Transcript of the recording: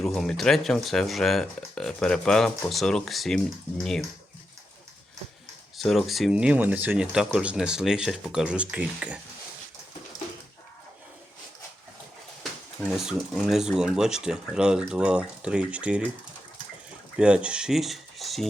Другому і третьому це вже перепелам по 47 днів. 47 днів вони сьогодні також знесли, зараз покажу скільки. Внизу, вон, бачите, раз, два, три, чотири, п'ять, шість, сім.